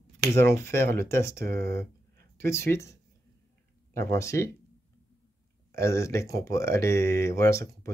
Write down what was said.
Nous allons faire le test tout de suite. La voici. Voilà sa composition.